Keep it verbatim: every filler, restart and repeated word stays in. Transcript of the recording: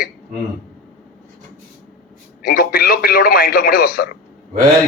ఉమ్. ఇంకో పిల్లో పిల్లోడు మా ఇంట్లో మటుకు వస్తారు. వెరీ.